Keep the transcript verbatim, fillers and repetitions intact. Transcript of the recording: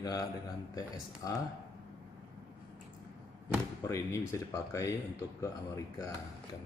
Dengan T S A. Jadi koper ini bisa dipakai untuk ke Amerika.